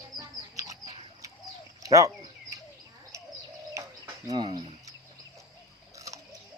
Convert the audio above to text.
แล้ว